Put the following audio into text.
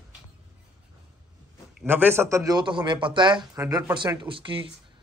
90-70 जो तो हमें पता है 100% उसकी।